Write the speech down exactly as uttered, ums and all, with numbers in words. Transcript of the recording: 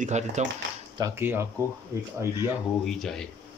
दिखा देता हूँ ताकि आपको एक आइडिया हो ही जाए।